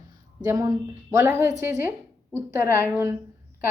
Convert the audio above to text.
যেমন বলা হয়েছে যে উত্তরায়ণ।